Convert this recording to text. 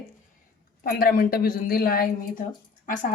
15 मिनटं भिजून दिला आहे मी इथं. असा.